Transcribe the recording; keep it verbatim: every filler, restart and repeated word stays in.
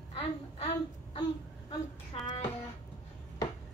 I'm I'm I'm I'm tired.